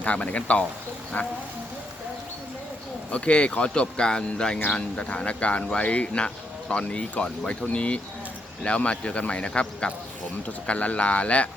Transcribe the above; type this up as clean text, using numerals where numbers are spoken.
ทางไปไหนกันต่อนะ โอเค ขอจบการรายงานสถานการณ์ไว้ณตอนนี้ก่อนไว้เท่านี้ แล้วมาเจอกันใหม่นะครับ กับผมทศกัณฐ์ลันลาและ